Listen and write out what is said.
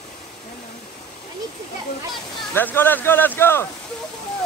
I need to get. Let's go, let's go, let's go.